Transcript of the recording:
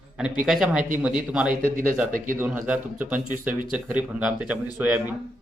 आणि पिकाच्या माहितीमध्ये तुम्हाला इथं दिलं जातं की 2000 तुमचं 25-26चं खरीप हंगाम, त्याच्यामध्ये सोयाबीन.